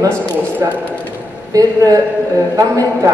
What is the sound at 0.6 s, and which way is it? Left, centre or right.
A woman's voice, right.